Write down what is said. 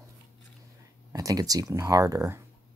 I think it's even harder.